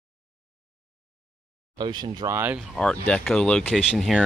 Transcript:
Ocean Drive, Art Deco location here.